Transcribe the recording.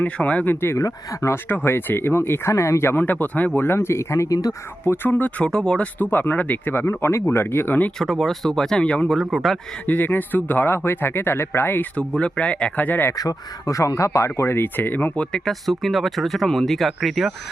সময়ও কিন্তু এগুলো নষ্ট হয়েছে। এবং এখানে আমি যেমনটা প্রথমে বললাম যে এখানে কিন্তু প্রচণ্ড ছোট বড় স্তূপ আপনারা দেখতে পাবেন, অনেকগুলো আর কি, অনেক ছোট বড় স্তূপ আছে। আমি যেমন বললাম টোটাল যদি এখানে স্তূপ ধরা হয়ে থাকে তাহলে প্রায় এই স্তূপগুলো প্রায় 1100 সংখ্যা পার করে দিচ্ছে। এবং প্রত্যেকটা স্তূপ কিন্তু আবার ছোটো ছোটো মন্দির আকৃতিও।